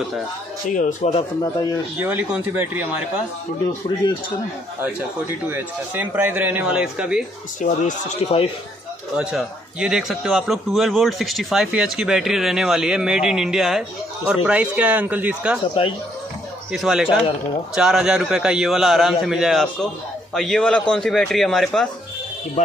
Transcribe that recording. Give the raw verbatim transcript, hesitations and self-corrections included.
होता है। ठीक है। उसके बाद आप आता है ये ये वाली कौन सी बैटरी है हमारे पास? Forty forty two H का ना। अच्छा, forty two H का सेम प्राइस रहने वाला है इसका भी। इसके बाद ये सिक्सटी फाइव। अच्छा, ये देख सकते हो आप लोग twelve volt sixty five H की बैटरी रहने वाली है, मेड इन इंडिया है। और प्राइस क्या है अंकल जी इसका? इसका प्राइस इस वाले का चार हज़ार रुपये का ये वाला आराम से मिल जाएगा आपको। और ये वाला कौन सी बैटरी है हमारे पास?